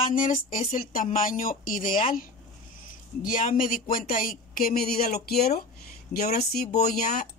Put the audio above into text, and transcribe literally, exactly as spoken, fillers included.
Banners es el tamaño ideal. Ya me di cuenta ahí qué medida lo quiero. Y ahora sí voy a